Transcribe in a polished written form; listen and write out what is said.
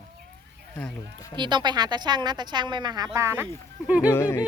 5 โล พี่ต้องไปหาตาช่างนะตาช่างไม่มาหาปลานะ เฮ้ย